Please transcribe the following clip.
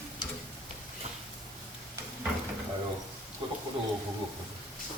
아유, 꾸덕꾸덕 그거.